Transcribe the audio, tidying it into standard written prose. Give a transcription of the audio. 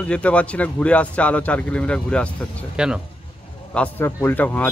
যেতে পারছি না, ঘুরে আসছে, আরও 4 কিলোমিটার ঘুরে আসতে হচ্ছে। কেন? রাস্তার পোলটা ভাঙা।